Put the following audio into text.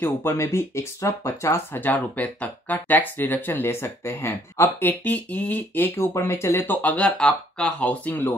के ऊपर में भी एक्स्ट्रा 50,000 रुपए तक का टैक्स डिडक्शन ले सकते हैं। अब 80EA के ऊपर में चले तो अगर आपका हाउसिंग लोन